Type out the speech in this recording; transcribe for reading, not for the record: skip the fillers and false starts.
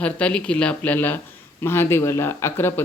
हरतालिकेला आपल्याला महादेवाला 11.